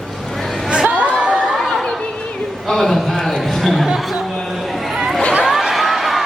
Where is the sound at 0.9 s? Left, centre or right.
Right.